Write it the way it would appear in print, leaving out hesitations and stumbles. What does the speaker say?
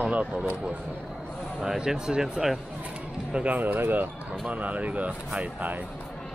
撞到头都会。来，先吃先吃。哎呀，刚刚有那个妈妈拿了一个海苔。